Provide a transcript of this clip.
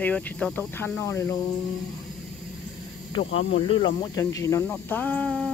Bây giờ chỉ tao tao than nó rồi luôn. Cho họ một lứa là mỗi chân gì nó ta.